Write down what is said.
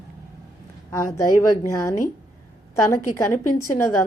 ఆ దైవజ్ఞాని తనకి కనిపించినదంతా.